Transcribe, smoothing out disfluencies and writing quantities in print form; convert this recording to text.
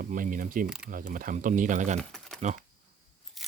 ไม่มีน้ำจิ้ม เราจะมาทำต้นนี้กันแล้วกันเนาะ